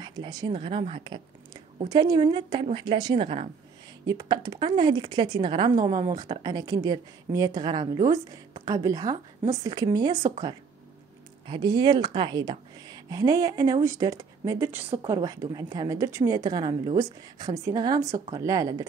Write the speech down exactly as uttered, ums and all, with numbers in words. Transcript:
واحد عشرين غرام هكاك، وتاني من تاع واحد عشرين غرام، يبقى تبقى لنا هذيك ثلاثين غرام. normalement خاطر أنا كي ندير مية غرام لوز تقابلها نص الكمية سكر، هذه هي القاعدة. هنايا أنا واش درت؟ ما درتش سكر وحده، معناتها ما درتش مية غرام لوز خمسين غرام سكر، لا لا، درت.